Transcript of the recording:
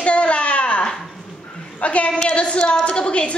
的啦。OK，没有得吃哦，这个不可以吃。